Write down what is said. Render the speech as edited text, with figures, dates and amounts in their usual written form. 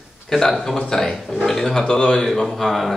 ¿Qué tal? ¿Cómo estáis? Bienvenidos a todos y vamos a